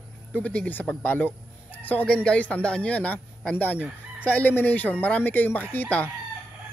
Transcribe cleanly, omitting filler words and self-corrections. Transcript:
Tumitigil sa pagpalo. So again guys, tandaan nyo yan ha. Tandaan nyo. Sa elimination, marami kayong makikita.